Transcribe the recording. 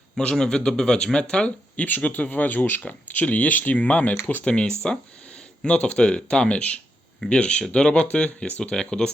Możemy wydobywać metal i przygotowywać łóżka. Czyli jeśli mamy puste miejsca, no to wtedy ta mysz bierze się do roboty, jest tutaj jako